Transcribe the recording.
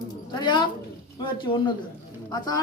சரியா? முயற்சி ஒண்ணுக்கு.